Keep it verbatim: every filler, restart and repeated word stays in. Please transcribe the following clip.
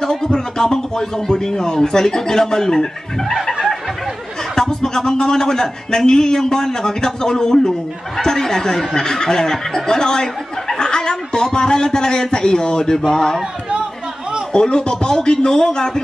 Ako ko pero nagkamang ko po sa akong boarding house. Sa likod nila Malo. Tapos magkamang-kamang na ako na, nangihi ang buwan, nakakita ko sa ulo-ulo. Tsari na, tsari na. Wala, wala. Wala, oy. Ah, alam ko, para lang talaga yan sa iyo, di ba? Ulo, babaw, gino. Grabe.